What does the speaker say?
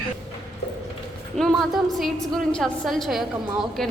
నువ్వు మాత్రం సీట్స్ గురించి అస్సలు చేయకమ్మా, ఓకే?